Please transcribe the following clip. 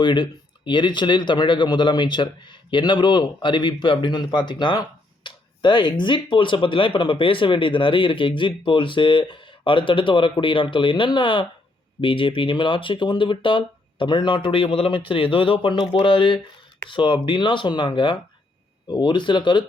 போயிடு. எரிச்சலில் தமிழக முதலமைச்சர். என்ன ப்ரோ அறிவிப்பு அப்படின்னு வந்து பார்த்தீங்கன்னா, இந்த எக்ஸிட் போல்ஸை பற்றிலாம் இப்போ நம்ம பேச வேண்டியது நிறைய இருக்குது. எக்ஸிட் போல்ஸு அடுத்தடுத்து வரக்கூடிய நாட்கள் என்னென்ன, பிஜேபி இனிமேல் ஆட்சிக்கு வந்து விட்டால் தமிழ்நாட்டுடைய முதலமைச்சர் ஏதோ ஏதோ பண்ண போகிறாரு ஸோ அப்படின்லாம் சொன்னாங்க. ஒரு சில கருத்து.